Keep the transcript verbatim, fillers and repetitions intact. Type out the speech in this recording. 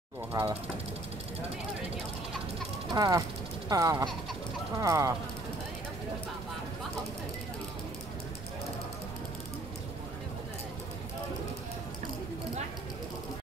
我哈了。没有人鸟你啊！啊啊啊！可你都不理爸爸，爸爸好可怜哦，对不对？